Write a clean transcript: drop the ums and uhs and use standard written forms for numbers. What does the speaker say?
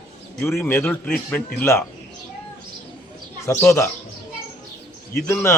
ಇವ್ರಿಗೆ ಮೆದುಳು ಟ್ರೀಟ್ಮೆಂಟ್ ಇಲ್ಲ, ಸತ್ತೋದ. ಇದನ್ನ.